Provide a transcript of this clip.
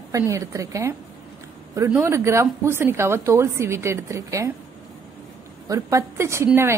பண்ணி எடுத்திருக்கேன். ஒரு 100 கிராம் பூசணிக்காவை தோல் சீவிட்டு எடுத்திருக்கேன். ஒரு 10 சின்ன